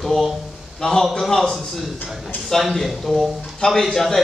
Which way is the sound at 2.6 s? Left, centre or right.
Centre.